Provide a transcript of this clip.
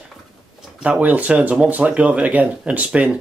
That wheel turns, and once I let go of it again and spin,